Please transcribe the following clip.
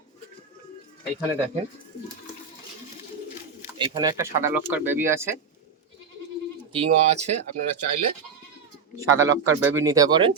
এইখানে দেখেন, এইখানে একটা সাদা লক্কার বেবি আছে, কিংও আছে। আপনারা চাইলে সাদা লক্কার বেবি নিতে পারেন।